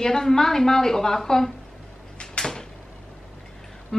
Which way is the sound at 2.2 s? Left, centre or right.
Centre.